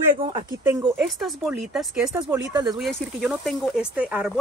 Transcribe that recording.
Luego aquí tengo estas bolitas, que estas bolitas les voy a decir que yo no tengo este árbol.